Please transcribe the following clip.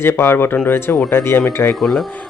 যে power button রয়েছে ওটা দিয়ে আমি ট্রাই করলাম।